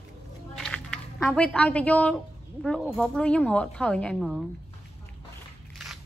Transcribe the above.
អាវិតឲ្យទៅយករកលុយខ្ញុំរត់ឃើញឲ្យមើល។